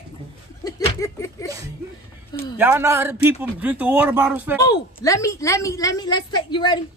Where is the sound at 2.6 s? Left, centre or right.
Centre.